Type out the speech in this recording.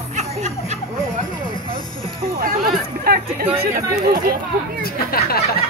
Oh, I'm a little close to the pool. I almost backed into the pool.